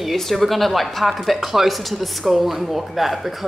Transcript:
Used to. We're gonna like park a bit closer to the school and walk that because.